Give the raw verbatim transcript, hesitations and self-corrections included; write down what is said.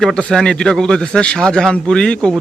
পারতেছেন এই দুইটা কবুতর হইতেছে শাহজাহানপুরি কবুতর।